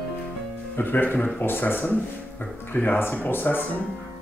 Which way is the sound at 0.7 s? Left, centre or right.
Left.